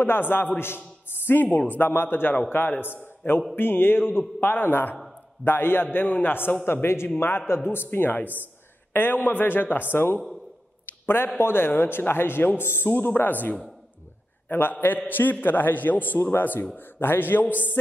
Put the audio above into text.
Uma das árvores símbolos da Mata de Araucárias é o pinheiro do Paraná, daí a denominação também de Mata dos Pinhais. É uma vegetação preponderante na região sul do Brasil. Ela é típica da região sul do Brasil. Na região